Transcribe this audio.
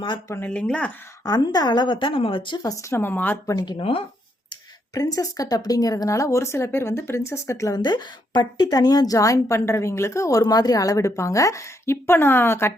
Mark பண்ண இல்லைங்களா, அந்த அளவை தான் நம்ம வச்சு ஃபஸ்ட்டு நம்ம மார்க் பண்ணிக்கணும். பிரின்சஸ் கட் அப்படிங்கிறதுனால ஒரு சில பேர் வந்து பிரின்சஸ் கட்டில் வந்து பட்டி தனியாக ஜாயின் பண்ணுறவங்களுக்கு ஒரு மாதிரி அளவெடுப்பாங்க. இப்போ நான் கட்